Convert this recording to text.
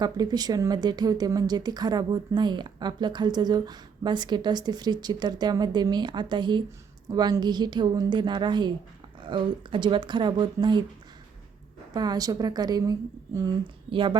कापडी पिशव्यांमध्ये ठेवते, म्हणजे ती खराब होत नाही. आपलं खालचं जो बास्केट असते फ्रीजची, तर त्यामध्ये मी आता ही वांगीही ठेवून देणार आहे. अजिबात खराब होत नाहीत. पहा, अशा प्रकारे मी या.